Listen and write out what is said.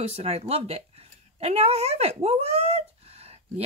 And I loved it. And now I have it. What?